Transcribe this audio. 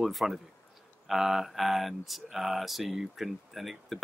In front of you. So you can, the